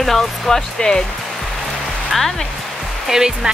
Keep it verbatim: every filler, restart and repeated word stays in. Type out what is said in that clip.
All squashed in. Um, here is my